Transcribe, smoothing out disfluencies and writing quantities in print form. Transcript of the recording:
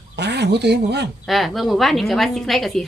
ป้าหัวตัวเองบ่ว่าน เออเบิ่งหมู่บ้านนี่ก็ว่าสิไกลก็สิ